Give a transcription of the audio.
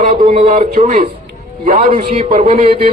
2024 या दिवशी परभणी येथील.